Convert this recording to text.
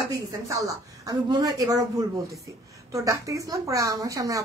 পেয়ে গেছি, আমি আল্লাহ, আমি মনে হয় এবারও ভুল বলতেছি। তো ডাকতে গেছিলাম, পরে আমার সামনে।